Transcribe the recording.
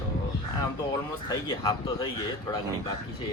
આમ તો ઓલમોસ્ટ થઈ ગઈ, હાફ તો થઈ ગઈ, થોડા ઘણી બાકી છે.